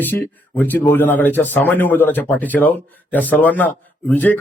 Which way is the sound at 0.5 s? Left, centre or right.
Centre.